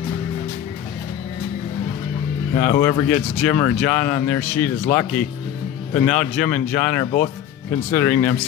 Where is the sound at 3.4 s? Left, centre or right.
Centre.